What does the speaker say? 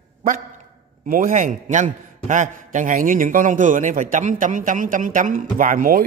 Bắt mối hàng nhanh ha. Chẳng hạn như những con thông thường anh em phải chấm chấm chấm chấm chấm vài mối.